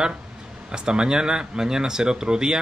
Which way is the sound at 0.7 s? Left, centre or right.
Centre.